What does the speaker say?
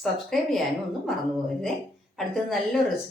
Subscribe ചെയ്യാനും ഒന്നും മറന്നു പോകരുതേ. അടുത്തത് നല്ലൊരു റെസിപ്പി.